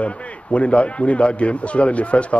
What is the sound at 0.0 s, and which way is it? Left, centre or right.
A man's voice, left.